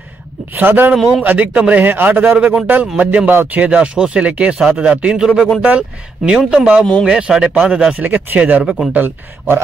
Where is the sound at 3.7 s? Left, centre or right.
Centre.